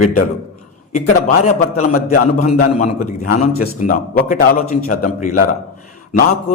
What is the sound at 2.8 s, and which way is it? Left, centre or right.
A man's voice, left.